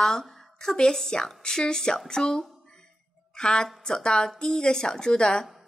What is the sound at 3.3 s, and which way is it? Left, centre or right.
A woman's voice, left.